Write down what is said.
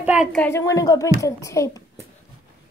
Back, guys. I'm gonna go bring some tape.